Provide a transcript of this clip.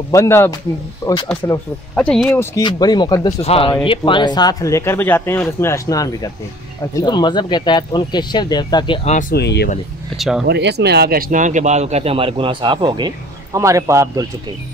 बंदा असल उस। अच्छा, ये उसकी बड़ी मुकद्दस उसका। हाँ, ये पानी साथ लेकर भी जाते हैं और इसमें स्नान भी करते हैं। अच्छा। हिंदू मजहब के तहत उनके शिव देवता के आंसू हैं ये वाले। अच्छा। और इसमें आके स्नान के बाद वो कहते हैं हमारे गुनाह साफ हो गए, हमारे पाप धुल चुके हैं।